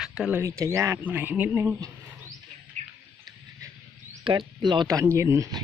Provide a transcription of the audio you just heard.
ก็เลยจะยากหน่อยนิดนึง ก็รอตอนเย็น